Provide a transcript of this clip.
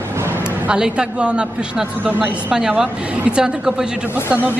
Ale i tak była ona pyszna, cudowna i wspaniała. I chcę tylko powiedzieć, że postanowiłam